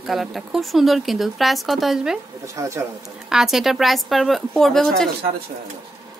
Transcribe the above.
কালারটা খুব সুন্দর কিন্তু। প্রাইস কত আসবে? এটা 4500 টাকা। আচ্ছা, এটা প্রাইস পড়বে হচ্ছে 6500।